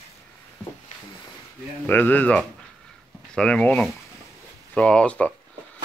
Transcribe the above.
Das ist er. Seine Wohnung. So ein Haus da.